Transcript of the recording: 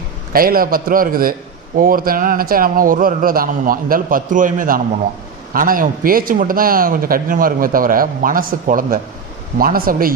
கையில் 10 ரூபா இருக்குது. ஒவ்வொருத்தன் என்ன நினச்சா என்ன பண்ணுவான், 1 ரூபா 2 ரூபா தானம் பண்ணுவான். இந்த ஆள் 10 ரூபாயுமே தானம் பண்ணுவான். ஆனால் இவன் பேச்சு மட்டும்தான் கொஞ்சம் கடினமாக இருக்குமே தவிர மனசு குழந்தை, மனசு அப்படியே.